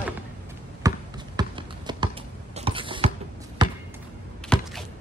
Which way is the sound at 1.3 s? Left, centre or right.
Centre.